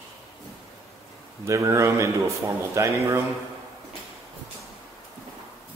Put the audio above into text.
Living room into a formal dining room.